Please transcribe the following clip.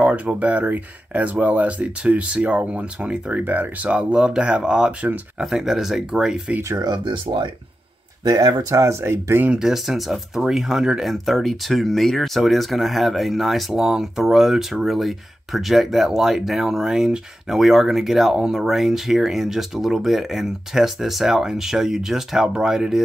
Rechargeable battery as well as the two CR123 batteries. So I love to have options. I think that is a great feature of this light. They advertise a beam distance of 332 meters, so it is going to have a nice long throw to really project that light downrange. Now we are going to get out on the range here in just a little bit and test this out and show you just how bright it is.